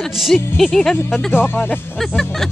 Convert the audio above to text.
Tadinha da Dora.